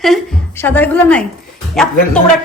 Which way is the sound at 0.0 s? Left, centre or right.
Centre.